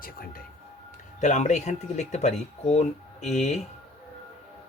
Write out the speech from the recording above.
ওখানটায়। তাহলে আমরা এখান থেকে লিখতে পারি কোণ এ।